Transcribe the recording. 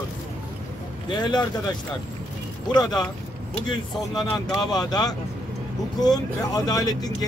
Değerli arkadaşlar, burada bugün sonlanan davada hukukun ve adaletin